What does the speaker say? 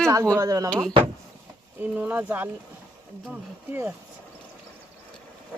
জাল দেওয়া যাবে না মা। এই নোনা জাল একদম ভর্তি হয়ে যাচ্ছে।